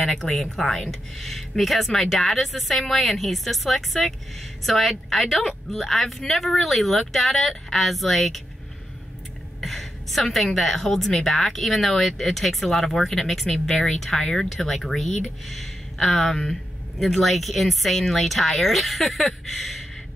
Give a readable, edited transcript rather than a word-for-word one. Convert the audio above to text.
Inclined, because my dad is the same way and he's dyslexic. So I've never really looked at it as like something that holds me back, even though it takes a lot of work and it makes me very tired to like read, like insanely tired.